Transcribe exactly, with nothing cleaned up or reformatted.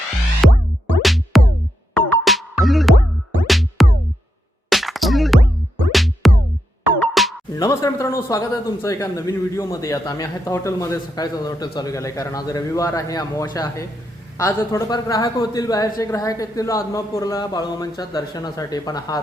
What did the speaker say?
नमस्कार मित्रांनो, स्वागत आहे तुमचं एका नवीन व्हिडिओमध्ये. आता आम्ही आहेत हॉटेलमध्ये. सकाळचं हॉटेल चालू केलं आहे, कारण आज रविवार आहे, अमावस्या आहे. आज थोडंफार ग्राहक होतील, बाहेरचे ग्राहक येतील आदमापूरला बाळूमामांच्या दर्शनासाठी. पण हा.